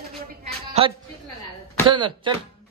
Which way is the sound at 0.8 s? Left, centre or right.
Centre.